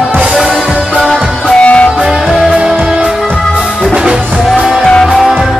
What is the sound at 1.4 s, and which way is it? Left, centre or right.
Music, left.